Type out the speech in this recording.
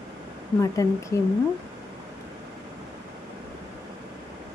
Mutton keema.